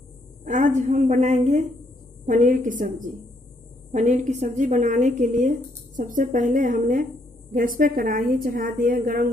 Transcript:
आज हम बनाएंगे पनीर की सब्जी। पनीर की सब्जी बनाने के लिए सबसे पहले हमने गैस पे कढ़ाई चढ़ा दिए, गरम।